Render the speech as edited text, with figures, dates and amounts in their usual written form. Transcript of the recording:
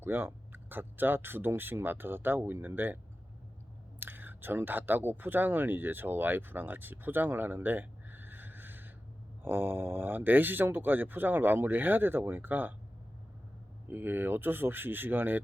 고요. 각자 두 동씩 맡아서 따고 있는데, 저는 다 따고 포장을 이제 저 와이프랑 같이 포장을 하는데, 한 4시 정도까지 포장을 마무리해야 되다 보니까 이게 어쩔 수 없이 이 시간에.